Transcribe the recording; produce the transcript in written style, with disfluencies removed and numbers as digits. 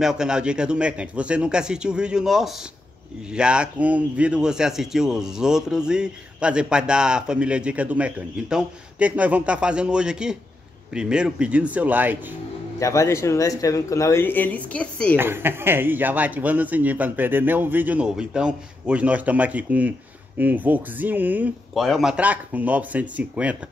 É o canal Dicas do Mecânico. Se você nunca assistiu o vídeo nosso, já convido você a assistir os outros e fazer parte da família Dicas do Mecânico. Então, o que que nós vamos estar fazendo hoje aqui? Primeiro, pedindo seu like. Já vai deixando o like, inscreve no canal, ele esqueceu. E já vai ativando o sininho para não perder nenhum vídeo novo. Então, hoje nós estamos aqui com um Volkzinho 1, qual é o matraca? Um 950.